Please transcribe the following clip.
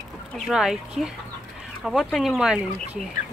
Жайки. А вот они маленькие.